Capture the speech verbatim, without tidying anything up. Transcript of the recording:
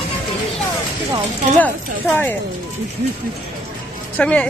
Look, try it. Show me.